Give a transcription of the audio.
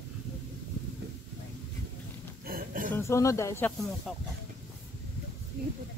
Sunsunod dahil siya kumuha ko.